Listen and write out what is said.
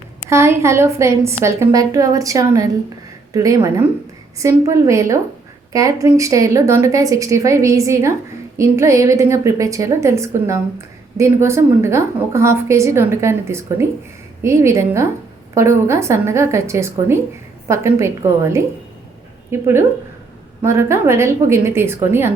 Hi hello friends, welcome back to our channel. Today మనం simple వేలో catering స్టైల్లో దొండకాయ 65 ఈజీగా ఇంట్లో ఏ విధంగా ప్రిపేర్ చేయాలో తెలుసుకుందాం. దీనికోసం ముందుగా ఒక హాఫ్ కేజీ దొండకాయని తీసుకొని ఈ విధంగా పొడవుగా సన్నగా కట్ చేసుకొని పక్కన పెట్టుకోవాలి. ఇప్పుడు మరొక వెడల్పు గిన్నె తీసుకొని